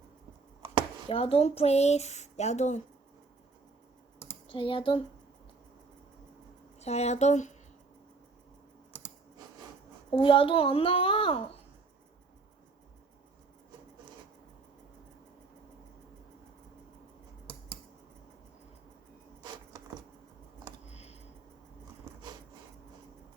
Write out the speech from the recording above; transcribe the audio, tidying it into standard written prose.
야돈 플리즈. 야돈. 자, 야돈. 자, 야돈. 오, 야돈 안 나와.